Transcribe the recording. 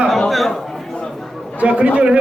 자, 그린존.